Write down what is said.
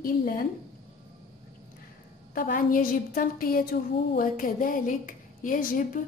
إلان. طبعا يجب تنقيته، وكذلك يجب.